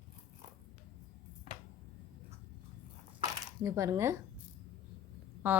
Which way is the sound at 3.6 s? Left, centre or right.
Centre.